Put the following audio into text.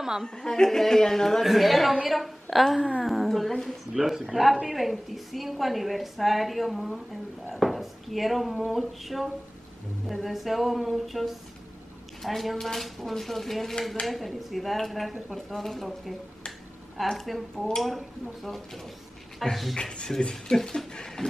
Mom. Ay, ya no lo quiero. Ya lo miro. Ah. Happy 25 aniversario, Mom and Dad. Los quiero mucho. Les deseo muchos años más juntos, llenos de felicidad. Gracias por todo lo que hacen por nosotros. ¿Qué se dice?